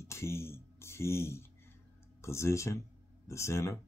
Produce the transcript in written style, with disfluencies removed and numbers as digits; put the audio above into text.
Key position, the center.